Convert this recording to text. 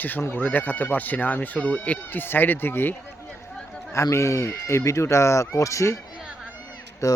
Station ঘুরে দেখাতে পারছি না, আমি শুধু একটি সাইডে থেকে আমি এই ভিডিওটা করছি। তো।